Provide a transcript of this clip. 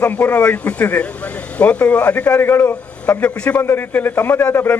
ಸಂಪೂರ್ಣವಾಗಿ ಕುಸಿದಿದೆ. ಇವತ್ತು ಅಧಿಕಾರಿಗಳು ತಮಗೆ ಖುಷಿ ಬಂದ ರೀತಿಯಲ್ಲಿ ತಮ್ಮದೇ ಆದ ಭ್ರಮೆ.